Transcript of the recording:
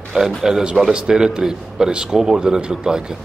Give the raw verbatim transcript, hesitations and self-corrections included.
And, and as well as territory, but his scoreboard didn't look like it.